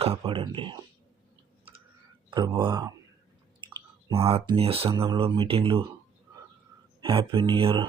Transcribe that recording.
కాపాడండి ప్రభువా. మా ఆత్మీయ సంఘంలో మీటింగ్లు, happy new year.